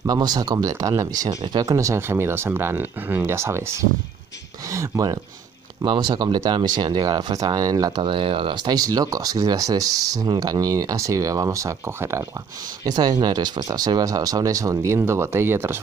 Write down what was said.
Vamos a completar la misión. Espero que no sean gemidos, en plan, ya sabes. Bueno, vamos a completar la misión. Llega la respuesta enlatada de oro. ¡Estáis locos! Gritas desengañí. Así, vamos a coger agua. Esta vez no hay respuesta. Observas a los hombres hundiendo botella tras